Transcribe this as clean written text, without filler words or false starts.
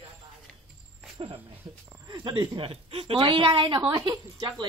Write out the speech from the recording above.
Nó đi rồi. Ôi ra đây rồi. Chắc.